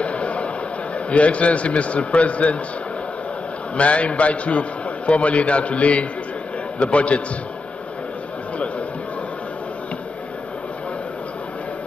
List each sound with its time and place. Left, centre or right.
0.0 s a sound: left
0.9 s a man's voice: left
3.7 s a man's voice: left